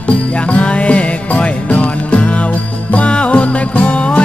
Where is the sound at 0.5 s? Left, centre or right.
Left.